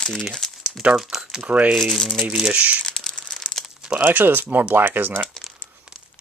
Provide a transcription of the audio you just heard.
The dark gray, navy-ish. But actually, it's more black, isn't it?